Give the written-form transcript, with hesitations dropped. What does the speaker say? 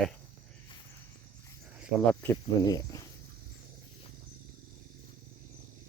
สำหรับคลิปมื้อนี้